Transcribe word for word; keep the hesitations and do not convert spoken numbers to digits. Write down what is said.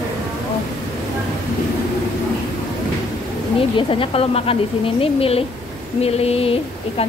Oh. Ini biasanya kalau makan di sini nih milih milih ikan.